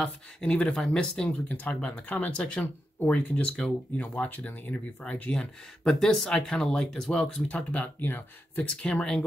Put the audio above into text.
And even if I miss things, we can talk about it in the comment section, or you can just go, watch it in the interview for IGN. But this I kind of liked as well, because we talked about, fixed camera angle.